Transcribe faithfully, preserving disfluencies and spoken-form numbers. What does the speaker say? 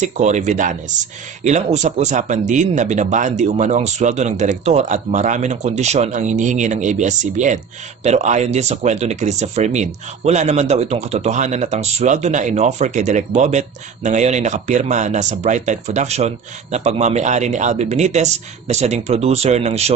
Si Cory Vidanes. Ilang usap-usapan din na binabaan di umano ang sweldo ng direktor at marami ng kondisyon ang hinihingi ng A B S C B N. Pero ayon din sa kwento ni Cristy Fermin, wala naman daw itong katotohanan at ang sweldo na inoffer kay Direk Bobet na ngayon ay nakapirma na sa Bright Light Production na pagmamayari ni Albee Benitez na siya ding producer ng show.